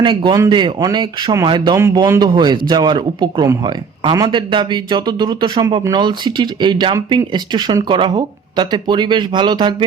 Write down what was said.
গন্ধে অনেক সময় দম বন্ধ হয়ে যাওয়ার উপক্রম হয়। আমাদের দাবি, যত দ্রুত সম্ভব নলছিটির এই ডাম্পিং স্টেশন করা হোক, তাতে পরিবেশ ভালো থাকবে।